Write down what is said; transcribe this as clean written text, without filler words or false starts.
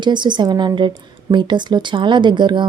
Just 700 మీటర్స్లో చాలా దగ్గరగా.